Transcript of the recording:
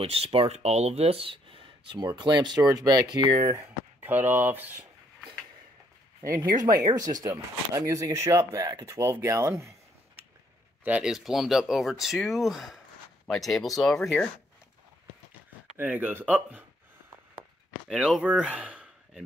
Which sparked all of this. Some more clamp storage back here, cutoffs. And here's my air system. I'm using a shop vac, a 12-gallon. That is plumbed up over to my table saw over here. And it goes up and over and